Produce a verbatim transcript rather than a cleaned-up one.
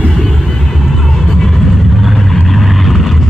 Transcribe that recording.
(no speech)